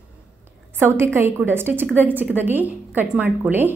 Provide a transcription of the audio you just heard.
ಸೌತೆಕಾಯಿ ಕೂಡ ಅಷ್ಟೇ ಚಿಕ್ಕದಾಗಿ ಚಿಕ್ಕದಾಗಿ ಕಟ್ ಮಾಡ್ಕೊಳ್ಳಿ.